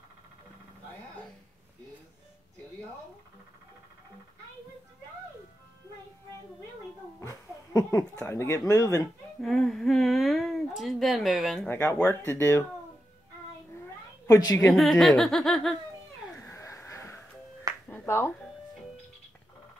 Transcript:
I have. Is Tilly home? I was right. My friend Willie the Woodpecker. Time to get moving. Mm-hmm. She's been moving. I got work to do. What you gonna do? Bowl?